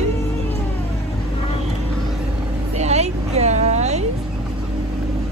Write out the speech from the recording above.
Say hi, guys.